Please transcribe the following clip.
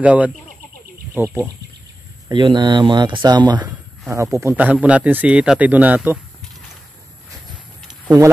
Gawad. Opo. Ayun, mga kasama. Pupuntahan po natin si Tatay Donato. Kung wala